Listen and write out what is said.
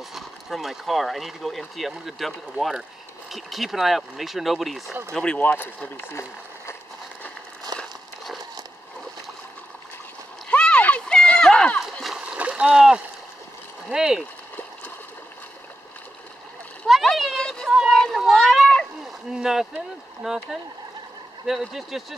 From my car. I need to go empty. I'm going to go dump it in the water. Keep an eye up and make sure nobody watches, nobody sees me. Hey! Ah! Hey. What did you just pour in the water? Nothing, nothing. Just.